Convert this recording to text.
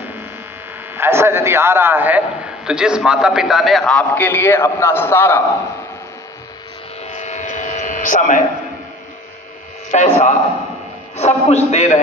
ऐसा यदि आ रहा है तो जिस माता पिता ने आपके लिए अपना सारा समय, पैसा, सब कुछ दे रहे।